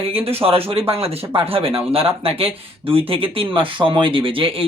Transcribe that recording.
কিন্তু সরাসরি বাংলাদেশে পাঠাবে না, ওনারা আপনাকে 2 থেকে 3 মাস সময় দিবে যে এই